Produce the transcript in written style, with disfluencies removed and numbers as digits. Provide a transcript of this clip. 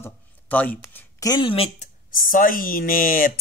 طيب كلمة synapse.